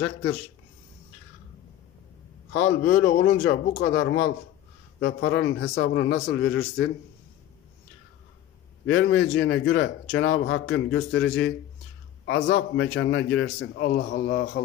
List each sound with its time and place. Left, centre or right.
0.0 s speech: left
2.5 s a man's voice: left
8.8 s a man's voice: left